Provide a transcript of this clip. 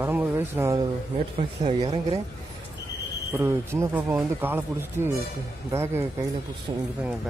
வரும்போது கைஸ் நான் மேட்டுப்பாளையத்தில் இறங்குறேன். ஒரு சின்ன பாப்பா வந்து காலை பிடிச்சிட்டு பேக்கை கையில் பிடிச்சிட்டு இங்கே பாருங்க.